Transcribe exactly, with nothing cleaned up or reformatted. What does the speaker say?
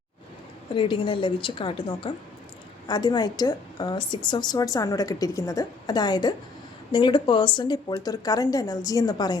റീഡിങ്ങിന് ലഭിച്ച കാർഡ് നോക്കാം. ആദ്യമായിട്ട് six of swords ആണ് ഇവിടെ കിട്ടിയിരിക്കുന്നത്. അതായത് നിങ്ങളുടെ പേഴ്സന്റെ ഇപ്പോഴത്തെ ഒരു കറൻറ്റ് എനർജി എന്ന് പറയുന്നത്.